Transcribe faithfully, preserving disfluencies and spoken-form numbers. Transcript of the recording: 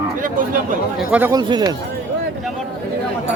এ কথা বলছিলেন?